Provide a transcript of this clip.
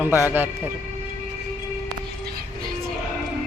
ரொம்ப அழகாக இருக்கார்.